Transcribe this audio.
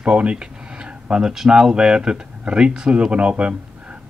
Spannung. Wenn ihr zu schnell werdet, ritzelt oben runter.